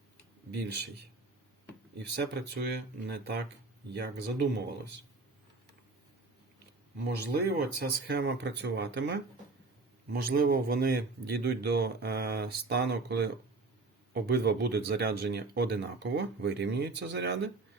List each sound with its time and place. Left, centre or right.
0.5 s speech: right
2.0 s speech: right
7.2 s speech: right